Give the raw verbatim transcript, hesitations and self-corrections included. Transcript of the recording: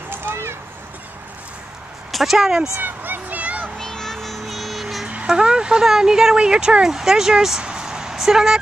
Watch out, Ems. Uh-huh, hold on. You gotta wait your turn. There's yours. Sit on that.